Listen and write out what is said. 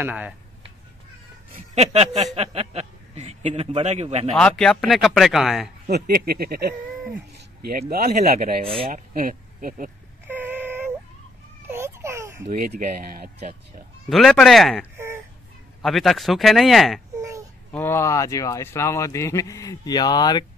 है। इतना बड़ा क्यों पहना है? आपके अपने कपड़े कहाँ हैं? ये गाले लग रहे हो यार। धुएज गए हैं। अच्छा। धुले पड़े हैं, अभी तक सूखे नहीं हैं। वाह जी वाह, इस्लामुद्दीन यार।